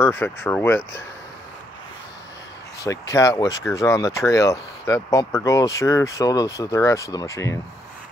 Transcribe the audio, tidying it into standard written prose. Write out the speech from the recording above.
Perfect for width. It's like cat whiskers on the trail. That bumper goes through, so does the rest of the machine.